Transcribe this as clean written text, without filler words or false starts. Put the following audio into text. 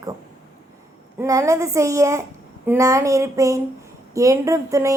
நல்லது செய்ய நான் இருப்பேன் என்றும் துணை.